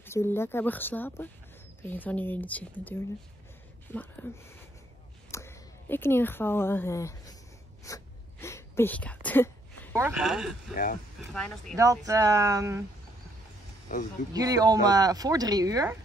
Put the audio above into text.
Dat jullie lekker hebben geslapen. Ik weet niet wanneer je dit ziet natuurlijk. Maar ik in ieder geval een beetje koud. Morgen dat jullie om voor 3 uur.